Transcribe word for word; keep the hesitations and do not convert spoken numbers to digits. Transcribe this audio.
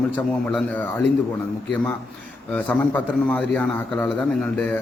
சமூகம் இழந்து அழிந்து போனது. முக்கியமாக சமன் பத்திரன் மாதிரியான ஆக்களால் தான் எங்களுடைய.